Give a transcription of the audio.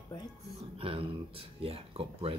And yeah, got bread.